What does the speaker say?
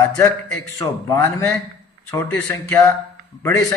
भाजक 192, छोटी संख्या बड़ी।